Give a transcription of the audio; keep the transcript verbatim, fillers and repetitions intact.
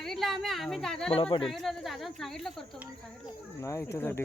सांगितलं आम्ही आम्ही दादाला पण बोला पाटील. सांगितलं होतं, दादाने सांगितलं करतो म्हणून सांगितलं. नाही, इथं.